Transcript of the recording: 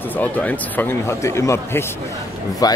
Das Auto einzufangen, hatte immer Pech, weil